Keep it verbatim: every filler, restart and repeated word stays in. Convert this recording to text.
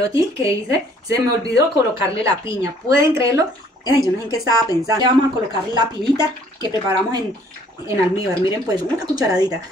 Que hice, se me olvidó colocarle la piña, ¿pueden creerlo? Ay, yo no sé en qué estaba pensando. Le vamos a colocar la piñita que preparamos en, en almíbar. Miren pues, una cucharadita.